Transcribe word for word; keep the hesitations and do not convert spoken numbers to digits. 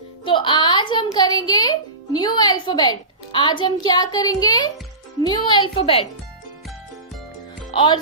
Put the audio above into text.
तो आज हम करेंगे न्यू अल्फाबेट। आज हम क्या करेंगे? New alphabet. और।